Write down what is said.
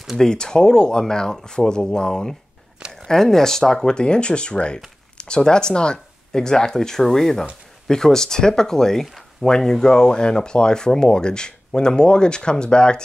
the total amount for the loan, and they're stuck with the interest rate. So that's not exactly true either, because typically when you go and apply for a mortgage, when the mortgage comes back